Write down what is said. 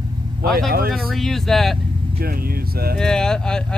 I don't think we're gonna reuse that. Gonna use that. Yeah, I